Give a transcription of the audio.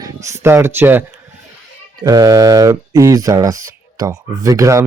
Starcie. I zaraz to wygramy.